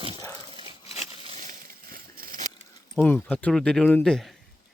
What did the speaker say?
어우, 밭으로 내려오는데.